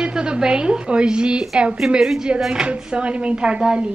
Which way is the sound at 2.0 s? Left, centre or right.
Centre.